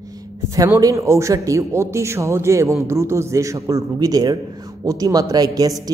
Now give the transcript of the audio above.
ফ্যামোডিন ঔষধটি অতি সহজে এবং দ্রুত যে সকল রোগীদের অতিমাত্রায় গ্যাস্ট্রিক।